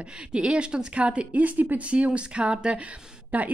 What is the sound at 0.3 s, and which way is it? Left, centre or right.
Speech, right.